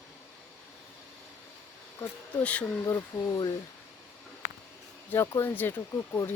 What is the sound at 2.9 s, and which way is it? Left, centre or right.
Speech, left.